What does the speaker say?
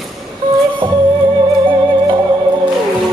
I feel.